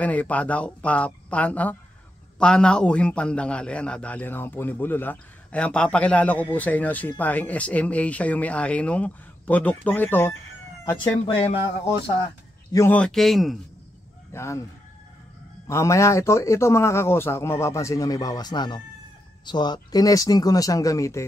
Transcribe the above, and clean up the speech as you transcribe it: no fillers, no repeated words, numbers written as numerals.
Akin eh, panauhin pandangal. Ayan, nadali naman po ni Bulol ha. Ayan, papakilala ko po sa inyo si paring SMA, siya yung may-ari nung produktong ito. At syempre mga kakosa, yung Hurricane. Yan. Mamaya, ito mga kakosa, kung mapapansin nyo may bawas na, no? So, tinesting ko na siyang gamitin.